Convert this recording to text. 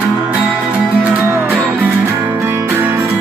(no speech)